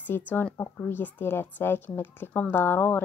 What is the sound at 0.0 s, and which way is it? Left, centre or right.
A woman's voice, left.